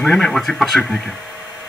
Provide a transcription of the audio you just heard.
Ними оці подшипники.